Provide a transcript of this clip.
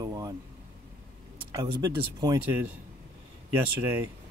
On. I was a bit disappointed yesterday.